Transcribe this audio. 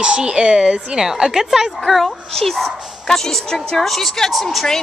She is, you know, a good-sized girl. She's got some strength to her. She's got some training.